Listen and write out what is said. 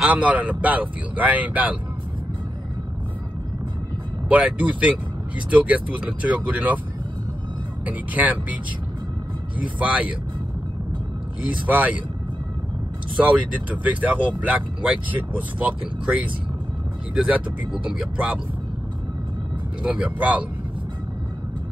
I'm not on the battlefield. I ain't battling. But I do think he still gets to his material good enough, and he can't beat you. He fire. He's fire. Saw what he did to Vicks. That whole black and white shit was fucking crazy. He does that to people, it's gonna be a problem. It's gonna be a problem.